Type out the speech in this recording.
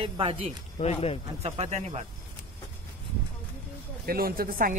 एक भाजी आणि चपाती आणि भात. ते लोणचं तर सांगितलं.